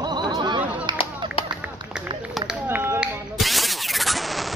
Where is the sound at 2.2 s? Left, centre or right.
Centre.